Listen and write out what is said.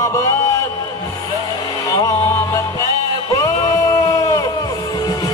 मोहब्बत, मोहब्बत है वो।